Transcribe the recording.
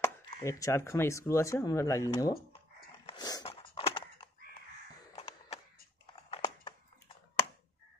এর চারখানা স্ক্রু আছে, আমরা লাগিয়ে নেব।